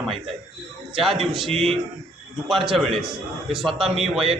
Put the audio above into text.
माहीत आहे. ज्या दिवशी दुपारच्या वेळेस हे स्वतः मी वैयक्तिक.